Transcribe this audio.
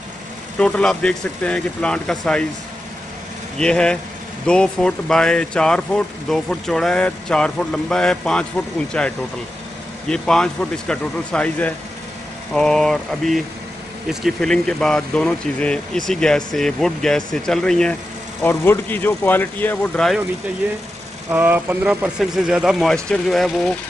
Total आप देख सकते हैं कि प्लांट का साइज़ ये है 2 foot by 4 foot, 2 foot चौड़ा है, 4 फुट लंबा है, 5 फुट ऊंचा है टोटल। ये 5 फुट इसका टोटल साइज़ है। और अभी इसकी फिलिंग के बाद दोनों चीज़ें इसी गैस से, वुड गैस से चल रही हैं। और वुड की जो क्वालिटी है वो ड्राई होनी चाहिए, 15% से ज़्यादा मॉइस्चर जो है वो।